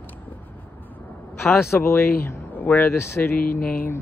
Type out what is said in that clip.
Possibly where the city name